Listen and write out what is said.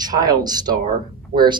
Child star wears.